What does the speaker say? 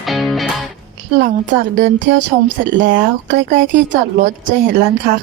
หลังจากเดินเที่ยวชมเสร็จแล้ว ใกล้ๆที่จอดรถจะเห็นร้านค้า